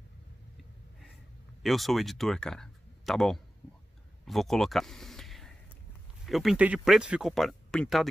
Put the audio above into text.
Eu sou o editor, cara. Tá bom. Vou colocar. Eu pintei de preto, ficou pintado.